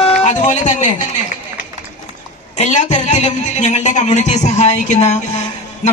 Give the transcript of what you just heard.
അതുപോലെ തന്നെ എല്ലാ തരത്തിലും ഞങ്ങളുടെ കമ്മ്യൂണിറ്റിയെ സഹായിക്കുന്ന.